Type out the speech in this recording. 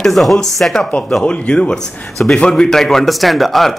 Is the whole setup of the whole universe. So before we try to understand the earth,